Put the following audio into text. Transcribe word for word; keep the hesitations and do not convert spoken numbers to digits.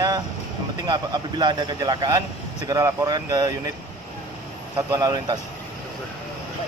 Yang penting apabila ada kecelakaan, segera laporkan ke unit Satuan Lalu Lintas.